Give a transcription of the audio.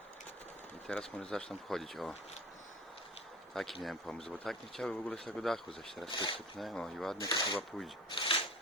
I teraz może zaczną wchodzić, o. Taki miałem pomysł, bo tak nie chciały w ogóle z tego dachu zejść. Teraz coś sypnę, o i ładnie to chyba pójdzie.